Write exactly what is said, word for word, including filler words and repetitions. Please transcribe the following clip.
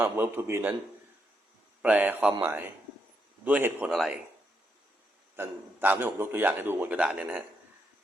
Verb to be นั้น แปลความหมายด้วยเหตุผลอะไร ตามตามที่ผมยกตัวอย่างให้ดูบนกระดานเนี่ยนะฮะ